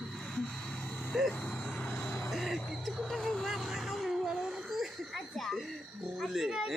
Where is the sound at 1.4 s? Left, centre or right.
Left.